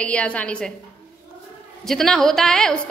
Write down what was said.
आसानी से, जितना होता है उसका।